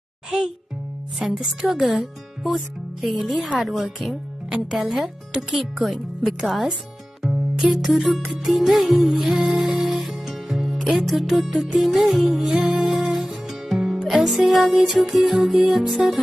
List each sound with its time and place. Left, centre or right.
1.2 s speech: centre
7.2 s music: centre
7.6 s speech: centre
9.5 s music: centre
14.0 s speech: centre